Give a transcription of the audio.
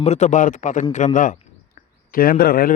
అమృత భారత్ పథకం క్రింద కేంద్ర రైల్వే.